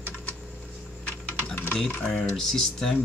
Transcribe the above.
Update our system.